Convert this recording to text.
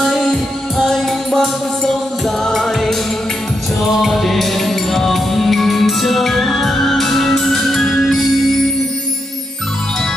Anh bắt sông dài cho đến lòng trắng.